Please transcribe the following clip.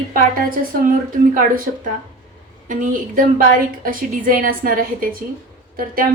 पाटाच्या समोर तुम्ही काढू शकता आणि एकदम बारीक अशी डिझाईन असणार आहे त्याची. तर त्या.